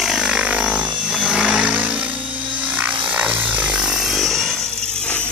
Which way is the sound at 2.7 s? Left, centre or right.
Right.